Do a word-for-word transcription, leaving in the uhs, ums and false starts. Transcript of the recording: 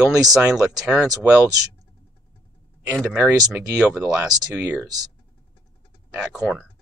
Only signed Laterrance Welch and Damarius McGhee over the last two years at corner.